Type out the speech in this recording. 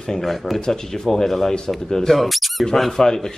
Finger out. It touches your forehead, allow yourself to go to sleep. Try and fight it, but